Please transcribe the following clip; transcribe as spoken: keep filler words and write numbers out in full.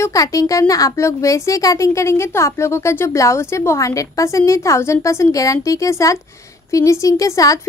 Cutting करना, आप लोग वैसे कटिंग करेंगे तो आप लोगों का जो ब्लाउज है वो हंड्रेड परसेंट नहीं thousand percent guarantee के साथ फिनिशिंग के साथ।